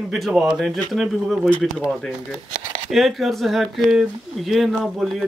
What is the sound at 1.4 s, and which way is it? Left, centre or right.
Speech, centre.